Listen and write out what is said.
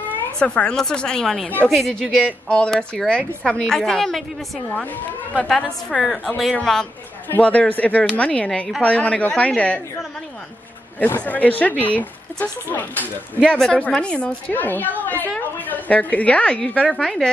So far, unless there's any money in these. Okay, did you get all the rest of your eggs? How many do you have? I think I might be missing one, but that is for a later month. Well, if there's money in it, you probably want to go find it. It's not a money one. It should be. It's just this one. Yeah, but there's money in those too. Is there? There, yeah, you better find it.